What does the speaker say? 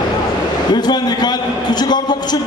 Lütfen dikkat. Küçük orta küçük.